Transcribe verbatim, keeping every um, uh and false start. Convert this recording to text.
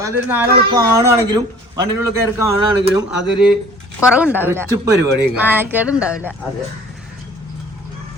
അതൊരു നാലാൾ കാണുകയാണെങ്കിലും വണ്ടിയിലുള്ള കയറി കാണുകയാണെങ്കിലും അതൊരു കുറവുണ്ടാവില്ല. റിച്ച് പരിപാടി. മാനക്കേട് ഉണ്ടാവില്ല. അതെ.